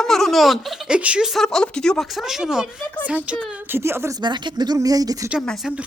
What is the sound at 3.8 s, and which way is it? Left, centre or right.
Speech, right.